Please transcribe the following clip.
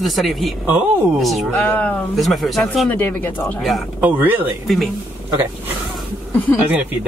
The study of heat. Oh. This is really good. This is my favorite sandwich. That's the one that David gets all the time. Yeah. Oh, really? Feed me. Okay. I was gonna feed